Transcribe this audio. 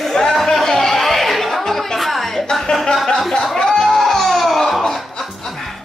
Oh my god.